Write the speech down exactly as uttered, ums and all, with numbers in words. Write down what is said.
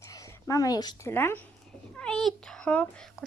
Mamy już tyle. No i to.